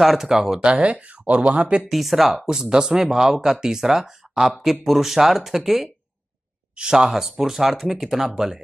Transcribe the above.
का होता है, और वहां पे तीसरा, उस 10वें भाव का तीसरा आपके पुरुषार्थ के साहस, पुरुषार्थ में कितना बल है।